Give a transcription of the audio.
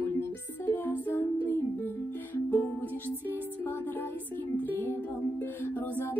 Связанными будешь цвесть под райским древом, роза.